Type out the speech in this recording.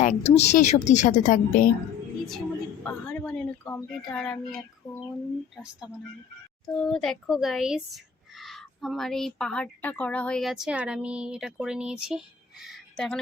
একদম শেষ অবধি সাথে থাকবে। দিয়েছি আমাদের পাহাড় বানানো কমপ্লিট, আর আমি এখন রাস্তা বানাবো। তো দেখো গাইস, আমার এই পাহাড়টা করা হয়ে গেছে আর আমি এটা করে নিয়েছি। তো এখন।